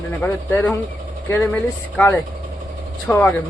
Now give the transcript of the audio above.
કરે ત્યારે હું ક્યારે મેલીશ? કાલે 6 વાગે.